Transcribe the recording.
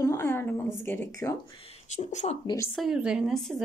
Bunu ayarlamanız gerekiyor. Şimdi ufak bir sayı üzerine size